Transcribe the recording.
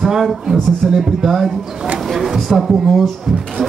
Essa celebridade está conosco.